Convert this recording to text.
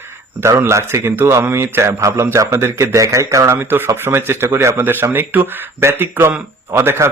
দারুণ লাগছে। কিন্তু আমি ভাবলাম যে আপনাদেরকে দেখাই, কারণ আমি তো সবসময় চেষ্টা করি আপনাদের সামনে একটু ব্যতিক্রম অদেখা।